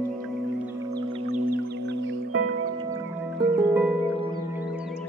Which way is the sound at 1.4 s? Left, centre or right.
Right.